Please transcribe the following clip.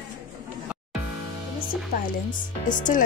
Domestic violence is still